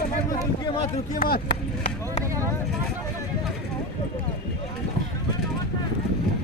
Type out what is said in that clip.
रुकिए मत, रुकिए मत।